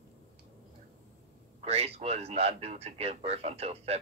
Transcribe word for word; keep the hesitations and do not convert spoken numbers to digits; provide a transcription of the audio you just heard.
Grace was not due to give birth until February.